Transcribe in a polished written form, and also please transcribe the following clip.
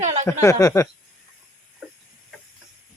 ഇളകണതാ.